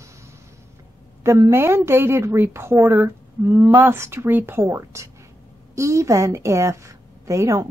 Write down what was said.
The mandated reporter must report, even if they don't